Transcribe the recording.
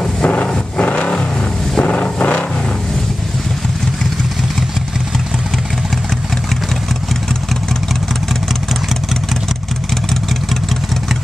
(no speech)